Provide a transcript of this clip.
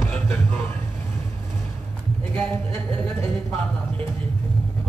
Let them go. Hey guys, let's exit fast, seriously.